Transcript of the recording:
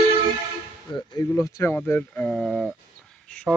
এগুলো হচ্ছে আমাদের।